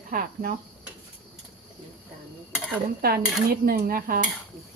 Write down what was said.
ผักเนาะ น้ำตาลนิด ใส่น้ำตาลอีกนิดนึงนะคะ